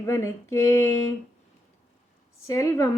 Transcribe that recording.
செல்வனுக்கே. செல்வம்.